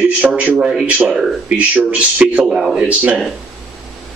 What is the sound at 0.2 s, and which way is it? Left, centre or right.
Speech, centre.